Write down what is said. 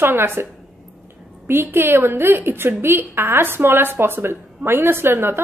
Strong acid. pKa வந்து it should be as small as possible. மைனஸ்ல இருந்தால் தான்.